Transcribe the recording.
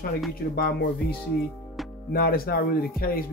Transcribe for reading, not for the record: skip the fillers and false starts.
Trying to get you to buy more VeeCee. Nah, that's not really the case.